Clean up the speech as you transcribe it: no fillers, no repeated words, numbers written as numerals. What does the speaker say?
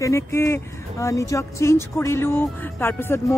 তেনেকৈ নিজক চেঞ্জ কৰিলোঁ। তাৰপিছত।